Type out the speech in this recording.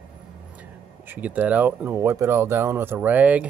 Should get that out and we'll wipe it all down with a rag.